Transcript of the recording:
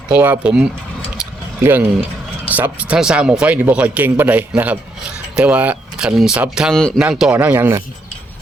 เพราะว่าผม เรื่อง ศัพท์ทางสร้างบั้งไฟนี่บ่ค่อยเก่งปานใดนะครับ แต่ว่าคันศัพท์ทางนางต่อนางหยังน่ะ